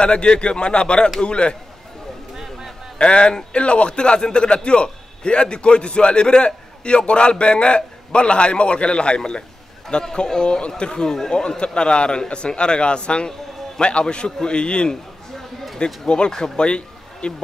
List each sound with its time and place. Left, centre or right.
0.0 s a man's voice: left
3.0 s a man's voice: left
16.6 s a sound: left